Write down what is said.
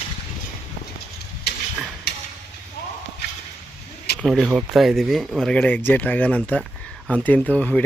ನೋಡಿ, ಹೋಗ್ತಾ ಇದ್ದೀವಿ ಹೊರಗಡೆ ಎಕ್ಸಿಟ್ ಆಗೋಣಂತ. ಅಂತಿಂತೂ.